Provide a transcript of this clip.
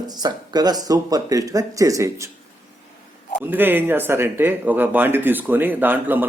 చక్కగా సూపర్ టేస్ట్గా చేసేయచ్చు. ముందుగా ఏం చేస్తారంటే ఒక బాండి తీసుకొని దాంట్లో మనం